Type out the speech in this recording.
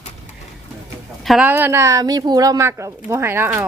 ถ้าเราน่ะมีผู้เรามักบ่ให้เราเอา